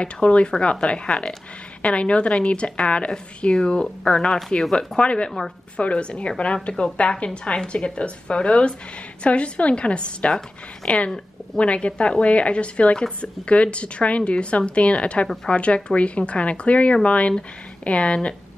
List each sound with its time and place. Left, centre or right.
0.0 s a woman's voice: left
4.7 s a woman's voice: centre